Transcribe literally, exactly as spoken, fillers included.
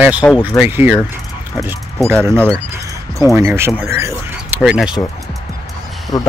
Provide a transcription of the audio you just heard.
Last hole was right here. I just pulled out another coin here somewhere. There it is, right next to it. Little